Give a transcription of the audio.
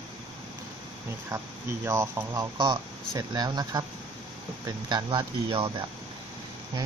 นี่ครับอียอของเราก็เสร็จแล้วนะครับ เป็นการวาดอียอแบบ